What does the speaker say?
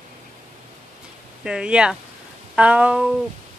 So yeah, I'll